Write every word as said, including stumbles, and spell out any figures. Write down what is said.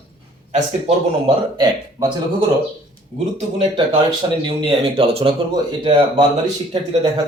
আজকের পর্ব নম্বর এক। বাচ্চা, লক্ষ্য করো, গুরুত্বপূর্ণ একটা কারেকশনের নিয়ম নিয়ে আমি একটা আলোচনা করব। এটা বারবারই শিক্ষার্থীরা দেখা।